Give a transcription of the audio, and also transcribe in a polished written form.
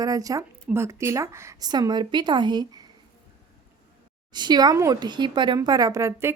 शंकराच्या भक्तीला समर्पित आहे. शिवामूठ ही परंपरा प्रत्येक.